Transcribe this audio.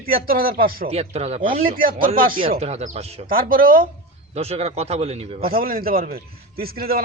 73,500। 73,500। Only 73,500। 73,500। তারপরেও দর্শকরা কথা বলে নিবে ভাই। কথা বলে নিতে পারবে। তো স্ক্রিনে দেওয়া।